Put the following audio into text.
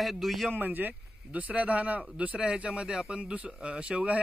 आहे दुय्यम, म्हणजे दुसऱ्या ह्याच्यामध्ये आपण शेवगा.